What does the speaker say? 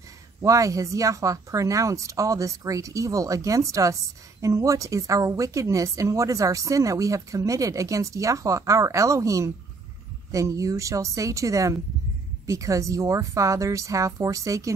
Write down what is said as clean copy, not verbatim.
Why has Yahweh pronounced all this great evil against us? And what is our wickedness and what is our sin that we have committed against Yahweh our Elohim? Then you shall say to them, Because your fathers have forsaken